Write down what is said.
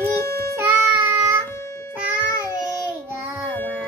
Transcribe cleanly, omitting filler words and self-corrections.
Sa, sa, re, ga, ma.